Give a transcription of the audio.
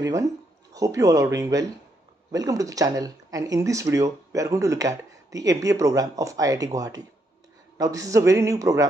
Everyone, hope you all are doing well. Welcome to the channel, and in this video we are going to look at the MBA program of IIT Guwahati. Now this is a very new program.